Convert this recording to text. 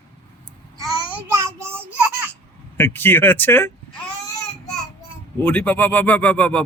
কি হয়েছে? ওরে বাবা বাবা বাবা বাবা।